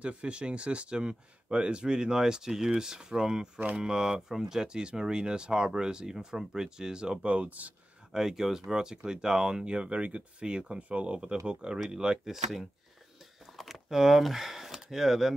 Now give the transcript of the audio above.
Fishing system, but it's really nice to use from jetties, marinas, harbors, even from bridges or boats. It goes vertically down. You have very good feel control over the hook. I really like this thing. Yeah, then.